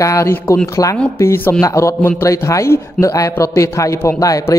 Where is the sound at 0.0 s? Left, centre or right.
Left.